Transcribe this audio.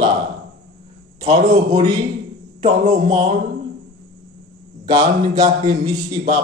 থর হরি টলমল, গান গাহে মিশি।